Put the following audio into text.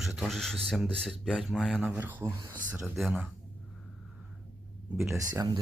Вже теж щось 75 має наверху, середина біля 70.